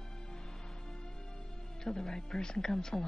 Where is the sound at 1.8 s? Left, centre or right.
Centre.